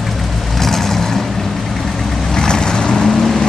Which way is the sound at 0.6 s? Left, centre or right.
Centre.